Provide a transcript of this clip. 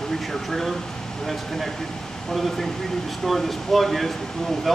Reach our trailer, and that's connected. One of the things we do to store this plug is with little